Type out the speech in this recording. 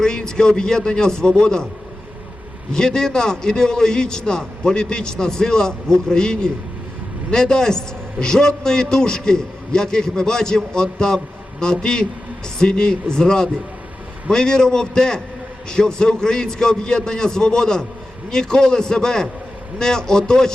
Всеукраїнське об'єднання «Свобода», єдина ідеологічна політична сила в Україні, не дасть жодної тушки, яких ми бачимо он там на тій стіні зради. Ми віримо в те, що Всеукраїнське об'єднання «Свобода» ніколи себе не оточить.